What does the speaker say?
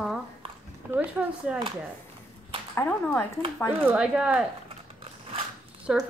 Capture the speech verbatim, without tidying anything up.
Aw. Which ones did I get? I don't know. I couldn't find them. Ooh, I got Surfer.